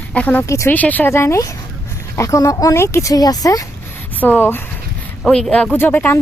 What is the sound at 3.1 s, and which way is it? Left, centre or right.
Speech, left.